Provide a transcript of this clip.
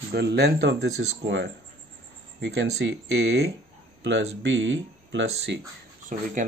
The length of this square, we can see A plus B plus C. So we can